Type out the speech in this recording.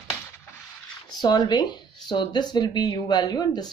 Solving, so this will be u value and this